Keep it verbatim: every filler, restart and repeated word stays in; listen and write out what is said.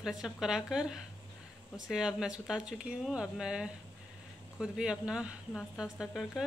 Fresh up करा कर उसे अब मैं सुता चुकी हूँ। अब मैं खुद भी अपना नाश्ता वास्ता कर कर।